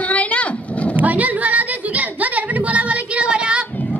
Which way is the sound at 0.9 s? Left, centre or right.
Right.